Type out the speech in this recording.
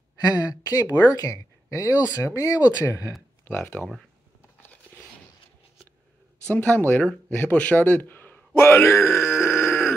Keep working, and you'll soon be able to, laughed Elmer. Some time later, a hippo shouted, "Water!"